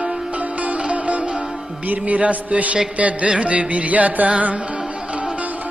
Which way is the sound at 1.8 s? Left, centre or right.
Right.